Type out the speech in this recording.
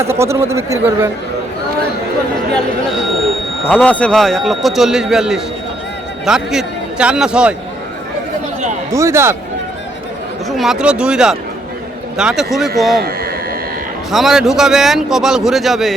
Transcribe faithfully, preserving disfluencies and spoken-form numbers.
আচ্ছা, কতর মধ্যে বিক্রি করবেন? ভালো আছে ভাই, এক লক্ষ চল্লিশ বিয়াল্লিশ। দাঁত কি চার না ছয়? দুই দাঁত। দর্শক, মাত্র দুই দাঁত, দাঁতে খুবই কম। খামারে ঢুকাবেন, কপাল ঘুরে যাবে।